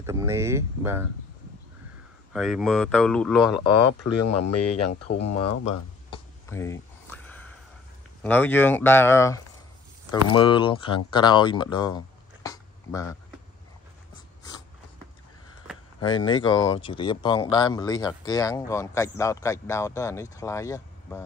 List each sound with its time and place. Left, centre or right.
0.0 s speech: centre
2.3 s speech: centre
3.8 s speech: left
6.0 s a sound: centre
8.2 s speech: centre
12.4 s a sound: centre
16.3 s speech: centre